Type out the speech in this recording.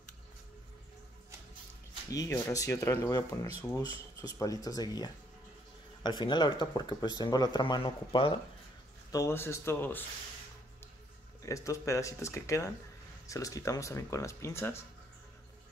Y ahora sí, otra vez le voy a poner sus palitos de guía. Al final ahorita, porque pues tengo la otra mano ocupada, todos estos pedacitos que quedan se los quitamos también con las pinzas.